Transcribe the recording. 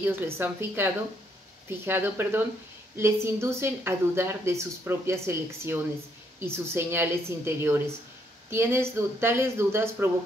Ellos les han fijado, les inducen a dudar de sus propias elecciones y sus señales interiores. Tales dudas provocan.